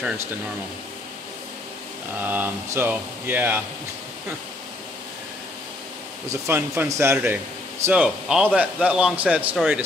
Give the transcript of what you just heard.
Returns to normal. So yeah, it was a fun, fun Saturday. So all that long sad story to